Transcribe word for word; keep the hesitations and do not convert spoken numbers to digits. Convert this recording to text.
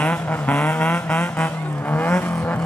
(no speech)